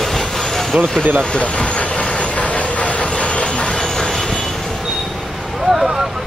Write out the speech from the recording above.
ಜೋಳದ ಕಡ್ಡಿಯಲ್ಲಿ ಹಾಕ್ತೀರಾ?